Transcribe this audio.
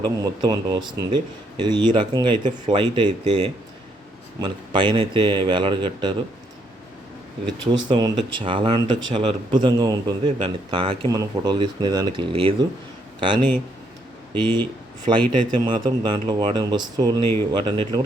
మొత్తం అంటూ వస్తుంది. ఇది ఈ రకంగా అయితే ఫ్లైట్ అయితే మనకి పైన అయితే వేలాడగట్టారు. ఇది చూస్తూ ఉంటే చాలా అంటే చాలా అద్భుతంగా ఉంటుంది. దాన్ని తాకి మనం ఫోటోలు తీసుకునే దానికి లేదు. కానీ ఈ ఫ్లైట్ అయితే మాత్రం దాంట్లో వాడిన వస్తువుల్ని వాటన్నిటిని కూడా.